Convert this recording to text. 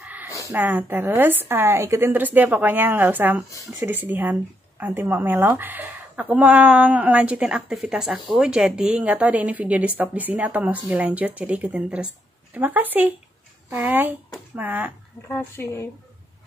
Nah, terus ikutin terus dia pokoknya, nggak usah sedih-sedihan, nanti mau mellow. Aku mau lanjutin aktivitas aku, jadi nggak tahu deh ini video di stop di sini atau masih dilanjut, jadi ikutin terus. Terima kasih. Bye, Mak. Terima kasih.